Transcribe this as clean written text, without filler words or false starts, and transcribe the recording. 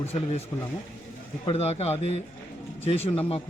గుడిసెలు వేసుకున్నాము. ఇప్పటిదాకా అదే చేసి ఉన్నాం. మాకు.